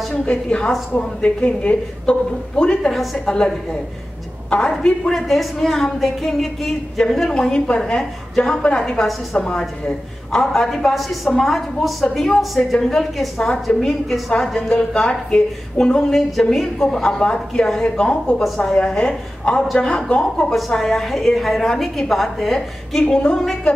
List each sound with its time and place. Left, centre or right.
0.1 s a woman's voice: left
2.9 s a woman's voice: centre
3.3 s a woman's voice: centre
5.1 s a woman's voice: centre
9.0 s a woman's voice: centre
9.5 s a woman's voice: centre
16.1 s a woman's voice: centre
20.7 s a woman's voice: centre